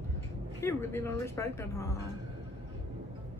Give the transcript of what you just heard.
He really don't respect it, huh?